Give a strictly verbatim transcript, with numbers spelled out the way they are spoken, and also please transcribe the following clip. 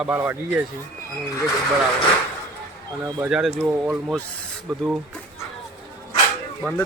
બાર વાગી ગયા છે અને ઊંઘે જબ્બર આવે. અને બજારે જો ઓલમોસ્ટ બધું બંધ.